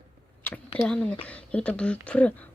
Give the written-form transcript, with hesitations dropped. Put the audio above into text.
이렇게 하면은 여기다 물풀을.